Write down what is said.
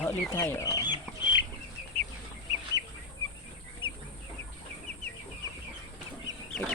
Ulit tayo.